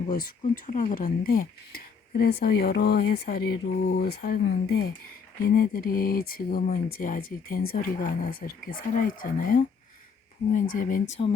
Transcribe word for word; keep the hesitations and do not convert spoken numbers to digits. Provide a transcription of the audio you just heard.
걸 숙근초라 그러는데, 그래서 여러 해살이로 사는데 얘네들이 지금은 이제 아직 된서리가 안 와서 이렇게 살아있잖아요. 보면 이제 맨 처음에.